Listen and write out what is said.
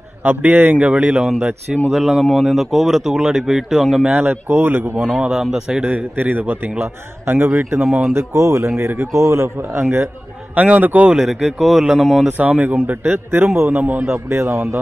அப்படியே இங்கே வெளியில் வந்தாச்சு. முதல்ல நம்ம வந்து இந்த கோபுரத்துக்குள்ளாடி போயிட்டு அங்கே மேலே கோவிலுக்கு போனோம். அதான் அந்த சைடு தெரியுது பார்த்தீங்களா? அங்கே போயிட்டு நம்ம வந்து கோவில் அங்கே இருக்குது. கோவிலை அங்கே வந்து கோவில் இருக்குது. கோவிலில் நம்ம வந்து சாமி கும்பிட்டுட்டு திரும்ப நம்ம வந்து அப்படியே தான் வந்தோம்.